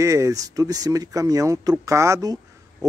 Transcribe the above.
É tudo em cima de caminhão trucado.